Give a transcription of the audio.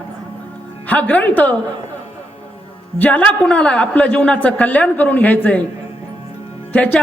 हा ग्रंथ ज्याला कुणाला आपल्या जीवनाचं कल्याण करून घ्यायचंय त्याच्या.